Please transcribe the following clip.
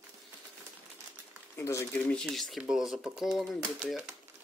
Даже герметически было запаковано. Где-то я.